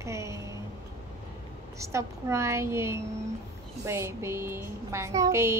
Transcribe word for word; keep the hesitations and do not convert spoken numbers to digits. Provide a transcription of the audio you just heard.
Okay. Stop crying, baby monkey.